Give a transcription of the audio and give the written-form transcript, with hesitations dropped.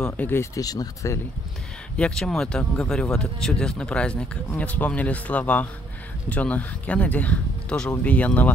эгоистичных целей. Я к чему это говорю в этот чудесный праздник? Мне вспомнили слова Джона Кеннеди, тоже убиенного.